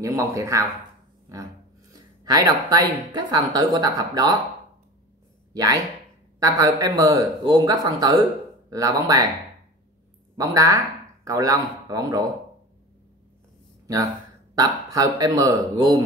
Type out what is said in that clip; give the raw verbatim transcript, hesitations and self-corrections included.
Những môn thể thao. À. Hãy đọc tên các phần tử của tập hợp đó. Giải. Tập hợp M gồm các phần tử là bóng bàn, bóng đá, cầu lông và bóng rổ. À. Tập hợp M gồm.